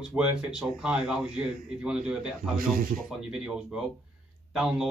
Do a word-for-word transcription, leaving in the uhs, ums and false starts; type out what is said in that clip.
It's worth it. So Clive, I was you, if you want to do a bit of paranormal stuff on your videos, bro, download.